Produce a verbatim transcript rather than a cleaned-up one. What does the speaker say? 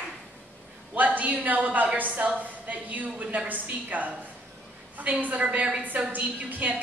What do you know about yourself that you would never speak of? Things that are buried so deep you can't